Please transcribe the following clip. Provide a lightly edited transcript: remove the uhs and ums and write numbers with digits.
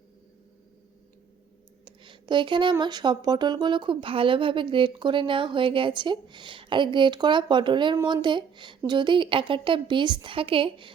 তো এখানে আমার সব পটলগুলো খুব ভালোভাবে গ্রেট করে নেওয়া হয়ে গেছে। আর গ্রেট করা পটলের মধ্যে যদি এক একটা বীজ থাকে,